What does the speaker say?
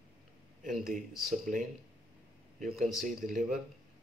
In the spleen, you can see the liver.